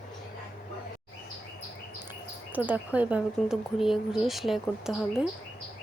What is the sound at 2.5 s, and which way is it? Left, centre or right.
Speech, centre.